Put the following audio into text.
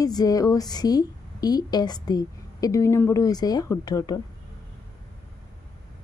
JOCESD, এই 2 নম্বৰটো হৈছে ইয়াৰ শুদ্ধ উত্তৰ।